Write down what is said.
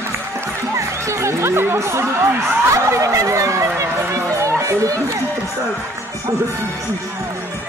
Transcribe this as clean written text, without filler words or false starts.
Et le saut de plus. Sur le plus petit obstacle. Sur le plus petit.